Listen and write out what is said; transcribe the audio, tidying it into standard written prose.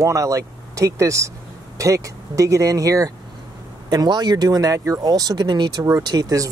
Want to like take this pick, dig it in here, and while you're doing that, you're also going to need to rotate this